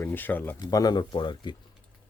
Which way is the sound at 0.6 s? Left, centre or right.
Left.